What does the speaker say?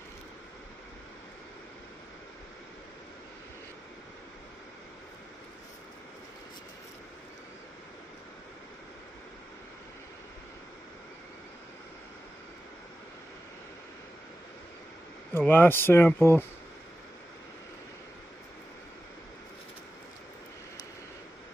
The last sample.